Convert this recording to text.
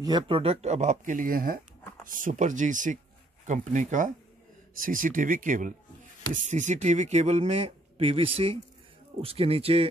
यह प्रोडक्ट अब आपके लिए है super GC company का सीसीटीवी केबल। इस सीसीटीवी केबल में पीवीसी, उसके नीचे।